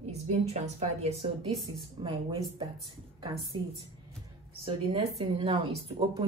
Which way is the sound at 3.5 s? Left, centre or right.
Right.